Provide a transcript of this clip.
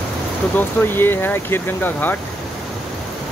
तो दोस्तों ये है खीरगंगा घाट।